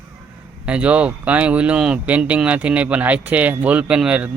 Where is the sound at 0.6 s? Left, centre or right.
Centre.